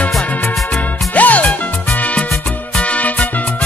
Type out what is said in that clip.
Kwara. Yo!